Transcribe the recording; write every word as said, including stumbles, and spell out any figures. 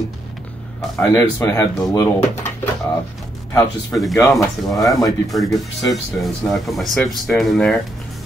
I noticed when I had the little uh, pouches for the gum, I said, well, that might be pretty good for soapstones. Now I put my soapstone in there.